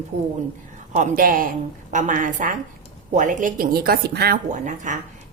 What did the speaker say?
พูนหอมแดงประมาณสักหัวเล็กๆ อย่างนี้ก็15หัวนะคะ